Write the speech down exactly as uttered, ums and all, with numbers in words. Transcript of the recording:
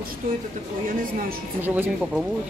Что это такое? Я не знаю, что это. Может, возьми попробовать.